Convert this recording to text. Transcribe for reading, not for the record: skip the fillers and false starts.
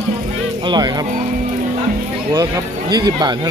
อร่อยครับ work ครับ 20 บาทเท่า